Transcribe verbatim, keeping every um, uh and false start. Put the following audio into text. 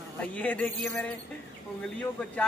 ये देखिए मेरे उंगलियों को चाट।